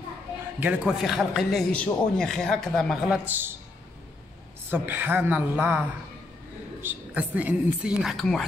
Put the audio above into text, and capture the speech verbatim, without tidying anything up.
قال لك وفي خلق الله شؤون يا أخي، هكذا ما غلطش. سبحان الله. أسني نسي نحكم واحد.